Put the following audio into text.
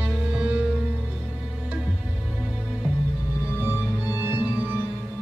(no speech)